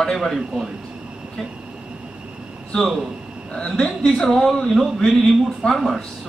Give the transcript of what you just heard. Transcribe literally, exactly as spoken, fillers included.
Whatever you call it. Okay. So, and then these are all, you know, very remote farmers.